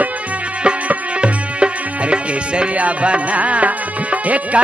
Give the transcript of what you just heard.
अरे केसरिया बना।